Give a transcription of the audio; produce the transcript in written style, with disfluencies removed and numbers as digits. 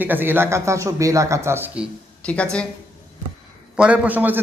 ঠিক আছে, এলাকা চাষ ও বেলাকা চাষ কি? ঠিক আছে, পরের প্রশ্ন বলেছে।